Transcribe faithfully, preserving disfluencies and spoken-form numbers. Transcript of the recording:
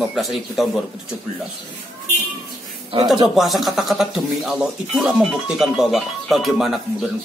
lima belas ribu tahun dua ribu tujuh belas. Itu ada bahasa kata-kata demi Allah, itulah membuktikan bahwa bagaimana kemudian.